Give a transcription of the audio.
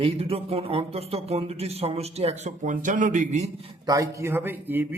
এই দুটো কোণ, অন্তঃস্থ কোণ দুটির সমষ্টি 155 ডিগ্রি, তাই কি হবে? AB।